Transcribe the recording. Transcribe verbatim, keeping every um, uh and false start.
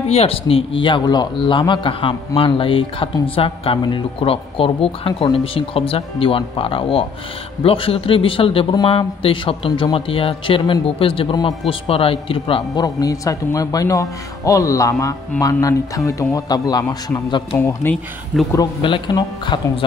Years ni yagulo lama kaham manlai khatungjak kamini lukurok Korbuk hangkorni bising khobjak Diwan Para o Block Secretary Bishal Debbarma tei Saptam Jamatia Chairman Bhupesh Debbarma Pushpa Rai Tripura borokni chaitungmai baino o lama mannani thangwi tongo tabuk lama swnamjak tongo hinui lukurok belai kheno khatungjak.